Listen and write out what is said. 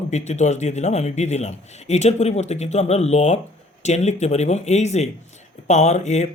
ভিত্তি 10 দিয়ে দিলাম, আমি বি দিলাম। এটার পরিবর্তে কিন্তু আমরা লগ 10 লিখতে পারি এবং এই যে পাওয়ার এ।